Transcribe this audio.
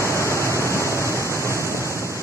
(no speech)